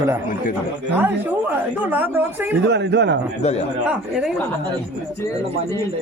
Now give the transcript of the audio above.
ആ ഷൂ ഇതുണ്ട്, ആ ക്രോക്സ്. ഇത് വേണം, ഇത് വേണം. ഇതല്ലേ? ആ, ഏതെങ്കിലും.